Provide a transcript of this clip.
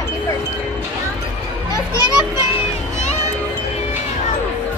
No, stand up first. Yeah.